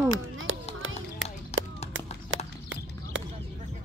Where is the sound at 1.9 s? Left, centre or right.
Right.